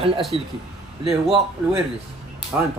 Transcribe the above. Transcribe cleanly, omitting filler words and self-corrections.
اللاسلكي اللي هو ال wireless. ها انت.